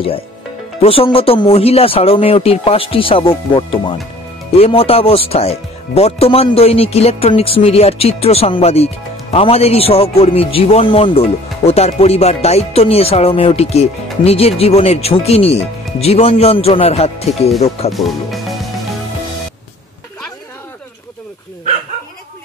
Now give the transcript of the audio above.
যায়। প্রসঙ্গত, মহিলা সারমেয়টির 5টি শাবক বর্তমান। এ মতাবস্থায় বর্তমান দৈনিক ইলেকট্রনিক্স মিডিয়ার চিত্র সাংবাদিক আমাদেরই সহকর্মী জীবন মণ্ডল ও তার পরিবার দায়িত্ব নিয়ে সারমেয়টিকে নিজের জীবনের ঝুঁকি নিয়ে জীবন যন্ত্রণার হাত থেকে রক্ষা করল।